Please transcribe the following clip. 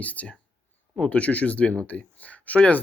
Місці. Ну, то чуть-чуть здвинутий. Що я